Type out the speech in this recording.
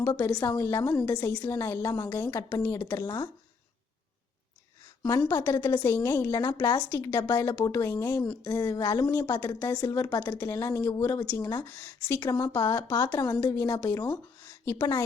ரொம்ப பெருசாகவும் இல்லாமல் இந்த சைஸில் நான் எல்லா மாங்காயும் கட் பண்ணி எடுத்துடலாம். மண் பாத்திரத்தில் செய்யுங்க, இல்லைனா பிளாஸ்டிக் டப்பாயில் போட்டு வைங்க. அலுமினிய பாத்திரத்தை சில்வர் பாத்திரத்துலலாம் நீங்கள் ஊற வச்சிங்கன்னா சீக்கிரமாக பாத்திரம் வந்து வீணாக போயிடும். இப்போ நான்